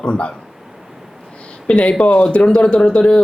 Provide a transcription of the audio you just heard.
ഉണ്ടാകണം. പിന്നെ ഇപ്പോൾ തിരുവനന്തപുരത്തൊരു